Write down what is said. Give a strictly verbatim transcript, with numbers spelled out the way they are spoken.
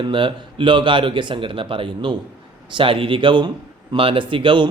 എന്ന് ലോകാരോഗ്യ സംഘടന പറയുന്നു. ശാരീരികവും മാനസികവും.